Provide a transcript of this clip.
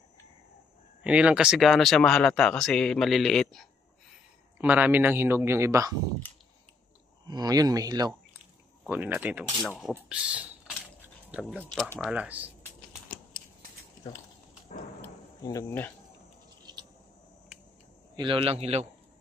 Hindi lang kasi gaano siya mahalata kasi maliliit. Marami nang hinog yung iba. Oh, yun, may hilaw. Kunin natin itong hilaw. Oops. Laglag pa, malas. Ito. Hinog na. Hilaw lang, hilaw.